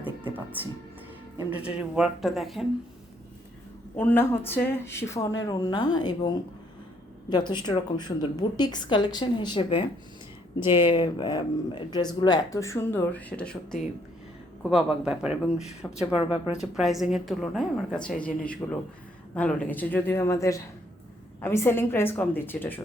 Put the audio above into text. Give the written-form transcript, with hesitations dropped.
দেখতে পাচ্ছি। এমব্রয়ডারি ওয়ার্কটা দেখেন, ওড়না হচ্ছে শিফনের ওড়না এবং যথেষ্ট রকম সুন্দর। বুটিক্স কালেকশন হিসেবে যে ড্রেসগুলো এত সুন্দর, সেটা সত্যি খুব অবাক ব্যাপার। এবং সবচেয়ে বড় ব্যাপার হচ্ছে প্রাইজিংয়ের তুলনায় আমার কাছে এই জিনিসগুলো ভালো লেগেছে। যদিও আমি সেলিং প্রাইস কম দিচ্ছি, এটা সত্যি।